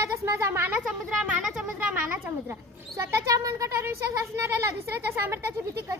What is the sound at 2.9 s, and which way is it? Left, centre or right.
Speech, right.